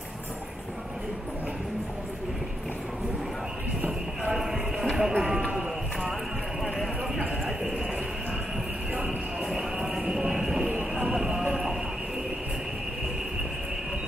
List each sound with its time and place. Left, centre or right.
4.3 s clip-clop: centre
7.4 s a sound: centre
9.4 s clip-clop: centre
9.8 s clip-clop: centre